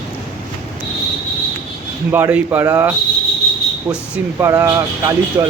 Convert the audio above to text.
Baruipara, Paschimpara, Kalitala.